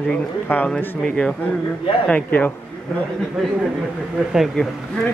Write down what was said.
Kyle, nice to meet you. Thank you. Thank you.